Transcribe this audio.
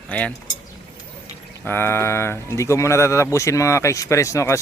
Ayan. Hindi ko muna tatapusin mga ka-experience, no, kasi